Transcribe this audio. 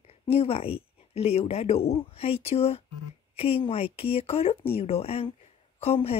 Như vậy, liệu đã đủ hay chưa? Khi ngoài kia có rất nhiều đồ ăn không hề.